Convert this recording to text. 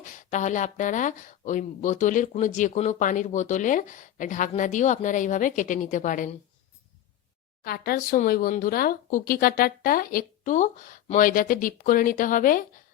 তাহলে আপনারা ওই বোতলের যে কোনো পানির বোতলের ঢাকনা দিয়েও আপনারা এইভাবে কেটে নিতে পারেন। কাটার সময় বন্ধুরা কুকি কাটারটা একটু ময়দাতে ডিপ করে নিতে হবে।